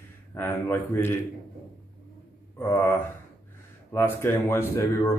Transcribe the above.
And like we last game Wednesday, we were